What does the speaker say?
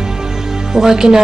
Ուղղակի։